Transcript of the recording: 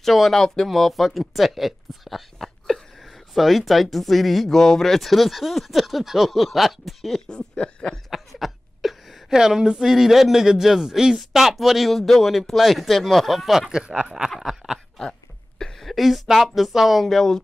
Showing off them motherfucking tats. So he take the CD, he go over there to the door like this. Hand him the CD. That nigga just, he stopped what he was doing and played that motherfucker. He stopped the song that was